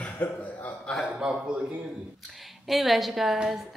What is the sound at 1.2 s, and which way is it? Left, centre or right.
Speech, centre.